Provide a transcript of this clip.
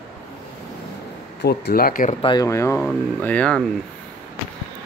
Foot Locker tayo ngayon. Ayan.